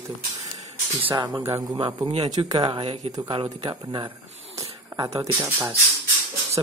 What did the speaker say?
Bisa mengganggu mabungnya juga kayak gitu kalau tidak benar atau tidak pas.